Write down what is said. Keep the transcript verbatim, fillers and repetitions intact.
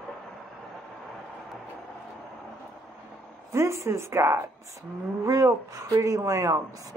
This has got some real pretty lamps.